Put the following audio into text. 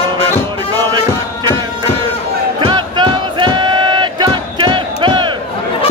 勝ったせかっけ。